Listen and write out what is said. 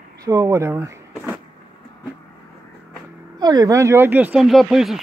So whatever. Okay, friends, you like this, thumbs up, please subscribe.